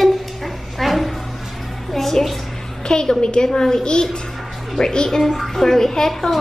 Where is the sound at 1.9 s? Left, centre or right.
Centre.